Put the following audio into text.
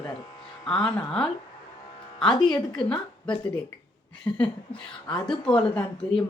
ஆனால் அது எதுக்குன்னா பர்த்டேக்கு. அது போல தான் பிரிய.